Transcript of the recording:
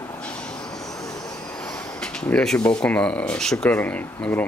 Ящик балкона шикарный, огромный.